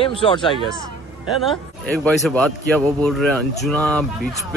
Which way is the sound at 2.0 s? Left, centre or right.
Centre.